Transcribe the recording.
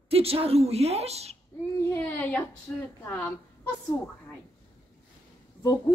Ty czarujesz? Nie, ja czytam. Posłuchaj. W